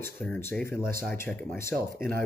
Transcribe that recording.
It's clear and safe unless I check it myself. And I